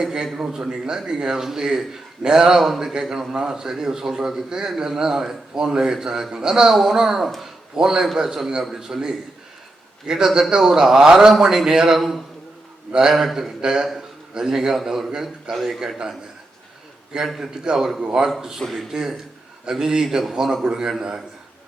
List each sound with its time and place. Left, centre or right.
0.3 s a man's voice: centre
7.4 s a sound: centre
8.2 s speech: centre
11.9 s a man's voice: centre
12.9 s a man's voice: centre
13.1 s a man's voice: centre
13.6 s a man's voice: centre
17.4 s speech: centre